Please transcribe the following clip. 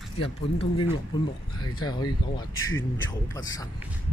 日本東京六本木係真係可以講話寸草不生。